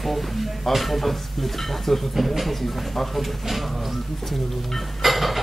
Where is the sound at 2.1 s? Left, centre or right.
Centre.